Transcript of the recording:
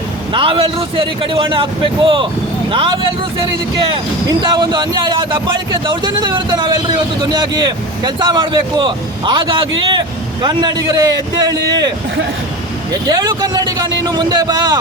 ನಾವೆಲ್ಲರೂ ಸೇರಿ ಕಡಿವಾಣ ಹಾಕಬೇಕು. ನಾವೆಲ್ಲರೂ ಸೇರಿ ಇದಕ್ಕೆ ಇಂಥ ಒಂದು ಅನ್ಯಾಯ, ದಬ್ಬಾಳಿಕೆ, ದೌರ್ಜನ್ಯದ ವಿರುದ್ಧ ನಾವೆಲ್ಲರೂ ಇವತ್ತು ಧ್ವನಿಯಾಗಿ ಕೆಲಸ ಮಾಡಬೇಕು. ಹಾಗಾಗಿ ಕನ್ನಡಿಗರೇ ಎದ್ದೇಳಿ, ಎದ್ದೇಳು ಕನ್ನಡಿಗ, ನೀನು ಮುಂದೆ ಬಾ.